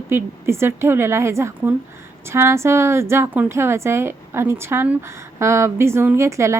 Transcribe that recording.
पीठ भिजत ठेवलेलं आहे झाकून, छान असं झाकून ठेवायचं आहे आणि छान भिजवून घेतलेलं.